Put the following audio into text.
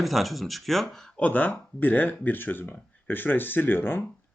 Bir tane çözüm çıkıyor. O da 1'e 1 çözümü. Şurayı siliyorum.